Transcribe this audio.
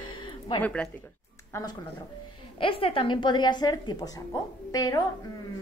Bueno, Muy prácticos. Vamos con otro. Este también podría ser tipo saco, pero